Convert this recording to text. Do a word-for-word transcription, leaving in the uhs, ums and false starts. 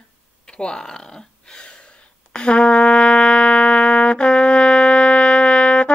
Trois.